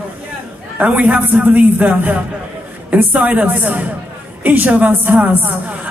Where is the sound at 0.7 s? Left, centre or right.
Right.